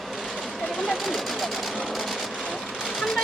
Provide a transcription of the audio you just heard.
한 발.